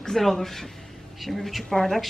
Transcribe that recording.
Güzel olur. Şimdi 1,5 bardak.